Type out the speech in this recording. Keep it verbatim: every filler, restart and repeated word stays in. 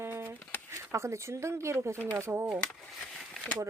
아, 근데 준등기로 배송이어서 이거를.